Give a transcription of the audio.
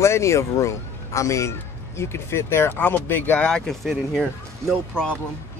Plenty of room. I mean, you can fit there. I'm a big guy. I can fit in here, no problem.